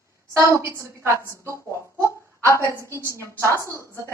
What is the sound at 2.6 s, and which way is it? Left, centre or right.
A woman's voice, right.